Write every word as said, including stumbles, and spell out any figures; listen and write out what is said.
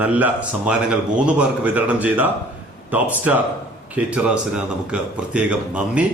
നല്ല സമ്മാനങ്ങൾ മൂന്ന് പേർക്ക് വിതരണം ചെയ്ത ടോപ്പ് സ്റ്റാർ കേറ്ററേഴ്സിന് നമുക്ക് പ്രത്യേകം നന്ദി.